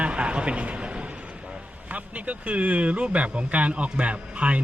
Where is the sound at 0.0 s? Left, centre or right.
Right.